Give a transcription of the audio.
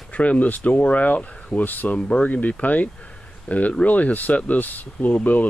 Trimmed this door out with some burgundy paint, and it really has set this little building